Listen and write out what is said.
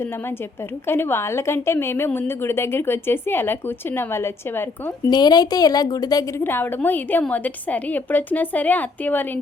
అని చెప్పారు. కానీ వాళ్ళకంటే మేమే ముందు గుడి దగ్గరికి వచ్చేసి అలా కూర్చున్నాం వాళ్ళు వచ్చే వరకు. నేనైతే ఇలా గుడి దగ్గరికి రావడము ఇదే మొదటిసారి. ఎప్పుడు వచ్చినా సరే అత్తయ్య వాళ్ళ.